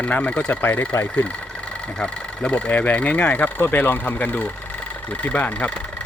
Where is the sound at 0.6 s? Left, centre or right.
Left.